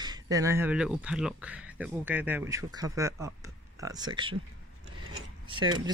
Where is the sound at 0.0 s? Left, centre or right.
Centre.